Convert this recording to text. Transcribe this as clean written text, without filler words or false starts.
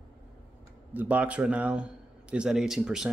The box right now is at 18%.